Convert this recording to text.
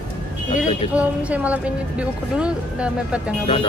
Jadi kalau misalnya malam ini diukur dulu udah mepet ya, nggak boleh?